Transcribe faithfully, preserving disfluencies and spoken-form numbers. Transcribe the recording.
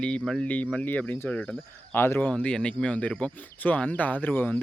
மல்லி மல்லி அப்படின்னு சொல்லிட்டு வந்து ஆதரவாக வந்து என்றைக்குமே வந்து இருப்போம். ஸோ அந்த ஆதரவை வந்து.